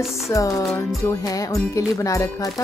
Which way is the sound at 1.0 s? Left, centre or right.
Left.